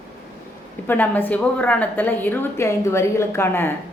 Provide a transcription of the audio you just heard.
இப்போ நம்ம சிவபுராணத்தில் 25 வரிகளுக்கான.